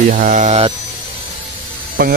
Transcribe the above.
Lihat.